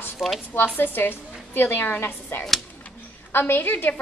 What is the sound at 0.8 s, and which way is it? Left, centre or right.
A woman's voice, left.